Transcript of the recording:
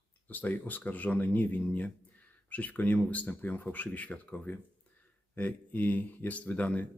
Zostaje oskarżony niewinnie, przeciwko niemu występują fałszywi świadkowie i jest wydany.